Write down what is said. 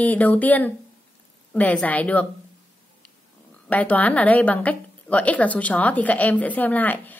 Thì đầu tiên, để giải được bài toán ở đây bằng cách gọi x là số chó thì các em sẽ xem lại.